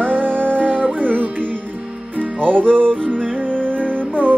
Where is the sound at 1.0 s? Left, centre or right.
Right.